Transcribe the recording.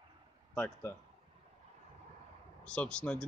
Так-то. Собственно,